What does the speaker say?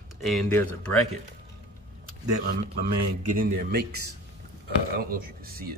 And there's a bracket that my man Get In There makes. I don't know if you can see it.